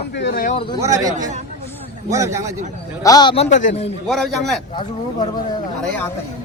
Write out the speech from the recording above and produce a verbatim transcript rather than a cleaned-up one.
गोरा बी गोरा बी चांगला आहे. हा मन पाहिजे. गोरा बी चांगला आहे. राजू भाऊ बरोबर आहे. अरे आता.